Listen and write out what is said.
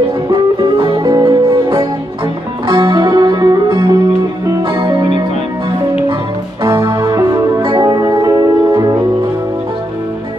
Plenty of time.